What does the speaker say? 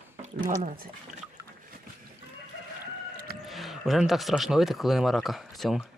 12. Вже не так страшно ловити, коли нема рака в цьому.